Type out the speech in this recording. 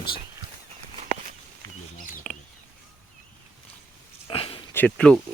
చెట్లు.